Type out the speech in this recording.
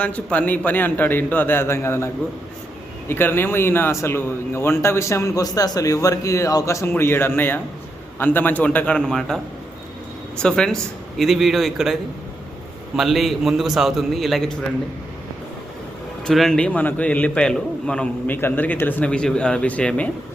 పని పని అంటాడు, ఏంటో అదే అర్థం కాదు నాకు. ఇక్కడనేమో ఈయన అసలు ఇంకా వంట విషయానికి వస్తే అసలు ఎవరికి అవకాశం కూడా ఇయ్యడు అన్నయ్య, అంత మంచి వంటకాడు అనమాట. సో ఫ్రెండ్స్, ఇది వీడియో ఇక్కడ, ఇది మళ్ళీ ముందుకు సాగుతుంది, ఇలాగే చూడండి. చూడండి, మనకు ఎల్లిపాయలు మనం మీకు అందరికీ తెలిసిన విషయమే.